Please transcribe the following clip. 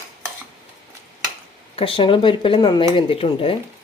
കഷ്ണങ്ങളും പരിപ്പെല്ലാം നന്നായി വെന്തിട്ടുണ്ട്.